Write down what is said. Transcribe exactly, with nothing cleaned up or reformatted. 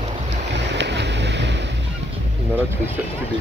Nara twice.